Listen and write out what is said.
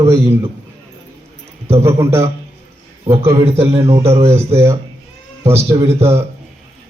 ఇండ్లు తప్పకుండా ఒక్క విడతలనే 160 వస్తాయా? ఫస్ట్ విడత.